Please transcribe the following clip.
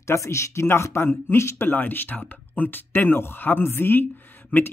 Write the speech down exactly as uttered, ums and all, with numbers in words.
Dass ich die Nachbarn nicht beleidigt habe. Und dennoch haben Sie mit